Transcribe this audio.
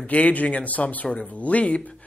Engaging in some sort of leap.